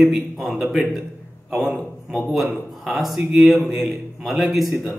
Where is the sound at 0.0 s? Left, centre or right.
Centre.